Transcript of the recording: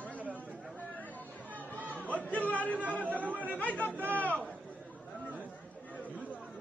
వర్ధిల్లాలి నారా చంద్రబాబు నాయకత్వం.